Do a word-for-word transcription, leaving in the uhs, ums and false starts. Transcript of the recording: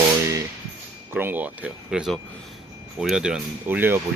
거의 그런 것 같아요. 그래서 올려드렸 올려보려고.